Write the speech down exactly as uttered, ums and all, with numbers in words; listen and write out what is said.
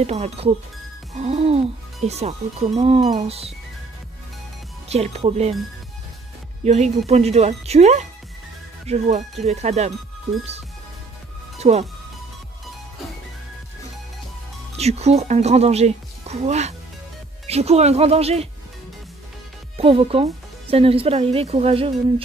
Par notre groupe. Oh, et ça recommence. Quel problème. Yorick vous pointe du doigt. Tu es? Je vois, tu dois être Adam. Oups. Toi. Tu cours un grand danger. Quoi? Je cours un grand danger. Provoquant, ça ne risque pas d'arriver, courageux, volontaire.